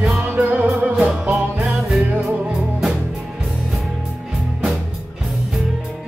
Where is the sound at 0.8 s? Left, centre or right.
Centre.